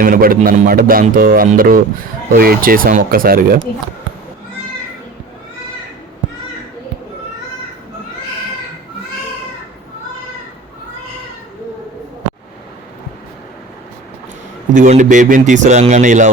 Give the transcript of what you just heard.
వినపడుతుంది అనమాట. దాంతో అందరూ వెయిట్ చేసాం ఒక్కసారిగా. ఇదిగోండి బేబీని తీసుకురాగానే ఇలా.